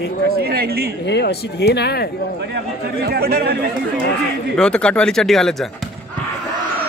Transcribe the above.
हे अशी हे ना. बे तर कटवाली चड्डी घालत जा.